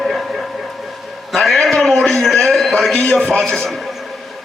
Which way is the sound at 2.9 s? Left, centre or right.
Centre.